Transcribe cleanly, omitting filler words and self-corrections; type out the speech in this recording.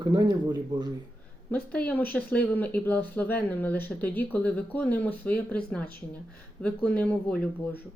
Виконання волі Божої. Ми стаємо щасливими і благословенними лише тоді, коли виконуємо своє призначення, виконуємо волю Божу.